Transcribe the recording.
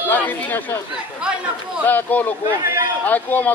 Lasă-i bine așa. Stai acolo cu om. Hai cu om.